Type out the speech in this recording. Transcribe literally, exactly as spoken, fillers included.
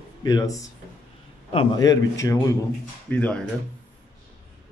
Biraz. Ama her bütçeye uygun bir daire.